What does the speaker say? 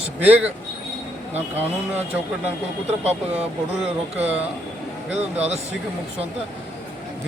ಬೇಗ ನಾವು ಕಾನೂನು ಚೌಕಟ್ಟು ಅನ್ಕೊಂಡು ಕೂತ್ರೆ ಪಾಪ ಬಡವ್ರ ರೊಕ್ಕ ಒಂದು ಆದಷ್ಟು ಶೀಘ್ರ ಮುಗಿಸುವಂಥ.